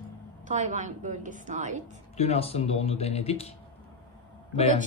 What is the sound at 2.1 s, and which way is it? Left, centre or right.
Speech, centre.